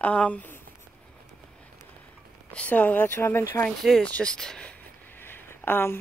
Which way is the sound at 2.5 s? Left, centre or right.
Left.